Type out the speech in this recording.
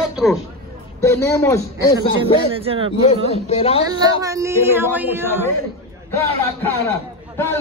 Nosotros tenemos esa fe y esa esperanza que lo vamos a ver cara a cara.